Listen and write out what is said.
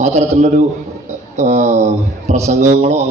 ആ തരത്തിലുള്ളൊരു പ്രസംഗങ്ങളോ.